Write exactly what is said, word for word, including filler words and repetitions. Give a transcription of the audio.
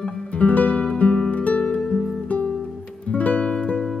(no speech)